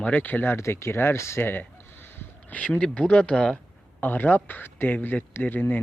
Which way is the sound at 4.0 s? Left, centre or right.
Left.